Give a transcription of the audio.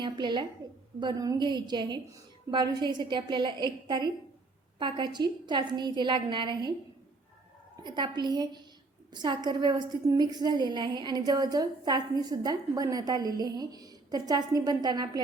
आपल्याला बनवून घ्यायची आहे. बालुशाहीसाठी आपल्याला एक तारी पाकाची चाचणी इथे लागणार आहे. आता आपली हे साखर व्यवस्थित मिक्स झालेलं आहे आणि जवळजवळ चाचणीसुद्धा बनत आलेली आहे. तर चाचणी बनताना आपल्याला.